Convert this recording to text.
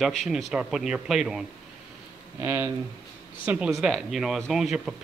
Induction and start putting your plate on. And simple as that, you know, as long as you're prepared.